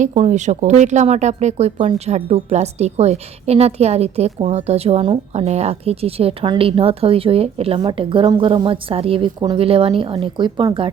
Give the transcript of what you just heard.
કૂણવી શકો. તો એટલા માટે આપણે કોઈ પણ જાડું પ્લાસ્ટિક હોય એનાથી આ રીતે કૂણવતા જવાનું અને આ ખીચી છે ઠંડી ન થવી જોઈએ, એટલા માટે ગરમ ગરમ જ સારી એવી કૂણવી લેવાની અને કોઈ પણ ગાંઠ.